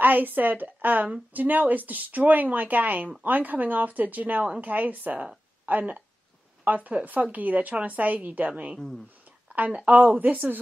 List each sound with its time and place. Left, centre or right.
0.0 s speech: right
9.7 s a woman's voice: right
9.9 s speech: right